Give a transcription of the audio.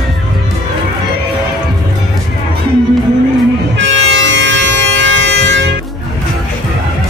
(no speech)